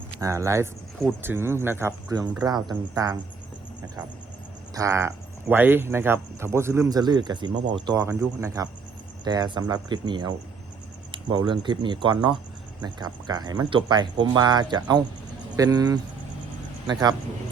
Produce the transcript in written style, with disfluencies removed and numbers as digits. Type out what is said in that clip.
ไลฟ์พูดถึงนะครับเรื่องราวต่างๆ นะครับ ถ้าไว้นะครับถ้าบ่สลืมสลือก็สิมาเว้าต่อกันอยู่นะครับ แต่สำหรับคลิปนี้เอา เว้าเรื่องคลิปนี้ก่อนเนาะนะครับก็ให้มันจบไป ผมว่าจะเอาเป็น นะครับ